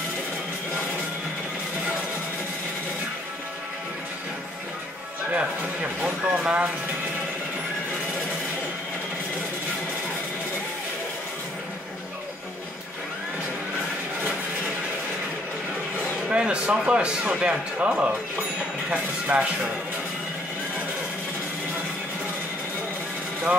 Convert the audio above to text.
Yeah, give me your punto, man. Man, the sunflower is so damn tough. I have to smash her.